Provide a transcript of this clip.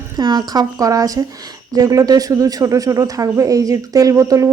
খাপ করা আছে, যেগুলোতে শুধু ছোট ছোট থাকবে। এই যে তেল বোতল।